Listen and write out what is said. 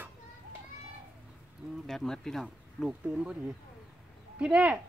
แบตหมดพี่น้อง ลูกตื่นพอดี พี่เน่